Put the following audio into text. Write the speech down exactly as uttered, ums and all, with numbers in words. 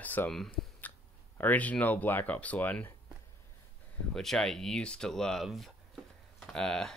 Some original Black Ops one, which I used to love. Uh,